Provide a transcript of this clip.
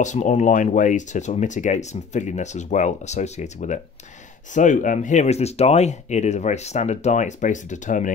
Some online ways to sort of mitigate some fiddliness as well associated with it. So here is this die. It is a very standard die. It's basically determining